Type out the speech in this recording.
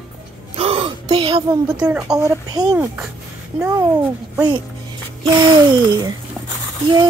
They have them, but they're all out of pink. No, wait. Yay. Yay.